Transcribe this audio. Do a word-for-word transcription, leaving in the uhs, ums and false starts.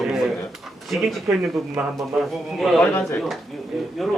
예. 직인 찍혀 있는 부분만 한 번만. 그 부분만 빨간색. 요, 요, 요런.